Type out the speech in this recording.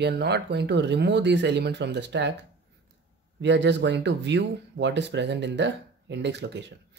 We are not going to remove these elements from the stack. We are just going to view what is present in the index location.